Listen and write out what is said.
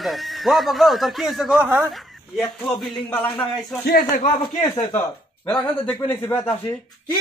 গো আপা গো, তোর কি হয়েছে গো? হ্যাঁ, এত বিল্ডিং বালাং না গাইছ। কি হয়েছে গো আপা, কি হয়েছে তোর? মেলাখান তো দেখবে নাকি বেত আসি। কি?